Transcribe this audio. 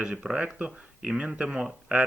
Проекту і мінтимо.